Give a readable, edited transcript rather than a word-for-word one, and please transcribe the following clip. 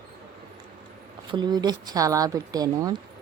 Full videos చాలా పెట్టాను.